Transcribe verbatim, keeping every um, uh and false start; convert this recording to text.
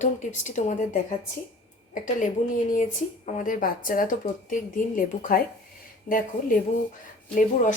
প্রথম টিপসটি তোমাদের দেখাচ্ছি। একটা লেবু নিয়ে নিয়েছি। আমাদের বাচ্চারা তো প্রত্যেক দিন লেবু খায়। দেখো, লেবু লেবু রস।